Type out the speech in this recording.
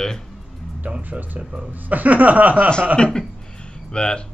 Don't trust hippos. That.